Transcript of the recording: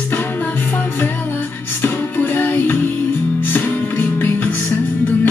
Estou na favela, estou por aí, sempre pensando.